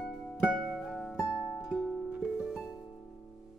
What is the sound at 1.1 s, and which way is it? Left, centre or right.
Music, left.